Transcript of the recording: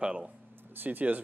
Pedal. CTS